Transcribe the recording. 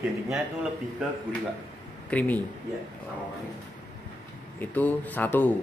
Identiknya itu lebih ke gurih, Pak. Creamy. Iya, sama manis. Itu satu.